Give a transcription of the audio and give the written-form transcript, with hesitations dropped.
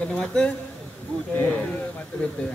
Kena mata buta. Mata buta.